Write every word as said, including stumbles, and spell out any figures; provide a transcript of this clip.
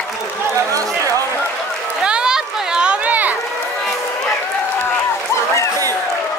ララットやべえ。